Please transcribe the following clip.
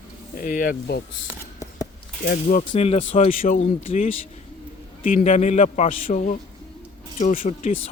এই এক বক্স নিলে 629, তিনটা নিলে 564।